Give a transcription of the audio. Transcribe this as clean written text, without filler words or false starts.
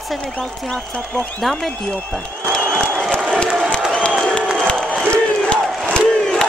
Սենեգալցի հարձակվող Դամե Դիոպը։